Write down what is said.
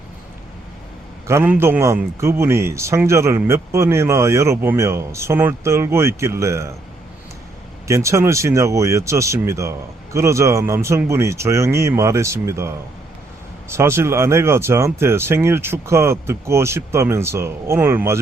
가는 동안 그분이 상자를 몇 번이나 열어보며 손을 떨고 있길래 괜찮으시냐고 여쭙습니다. 그러자 남성분이 조용히 말했습니다. 사실 아내가 저한테 생일 축하 듣고 싶다면서 오늘 마지막